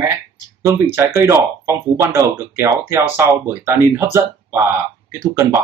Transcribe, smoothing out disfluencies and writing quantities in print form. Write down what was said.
Hương vị trái cây đỏ phong phú ban đầu được kéo theo sau bởi tannin hấp dẫn và kết thúc cân bằng.